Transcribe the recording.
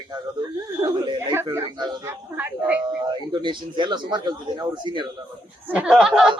ಆಗೋದು, ಆಮೇಲೆ light favouring ಆಗೋದು, ಇಂಟೋನೇಷನ್ಸ್ ಎಲ್ಲ ಸುಮಾರು ಕಲ್ತಿದ್ದೇನೆ. ಅವರು ಸೀನಿಯರ್ ಅಲ್ಲ.